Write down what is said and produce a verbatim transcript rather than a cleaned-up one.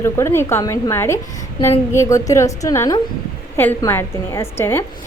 ಕೂಡ ನೀವು ಕಾಮೆಂಟ್ ಮಾಡಿ, ನನಗೆ ಗೊತ್ತಿರೋಷ್ಟು ನಾನು ಹೆಲ್ಪ್ ಮಾಡ್ತೀನಿ ಅಷ್ಟೇ.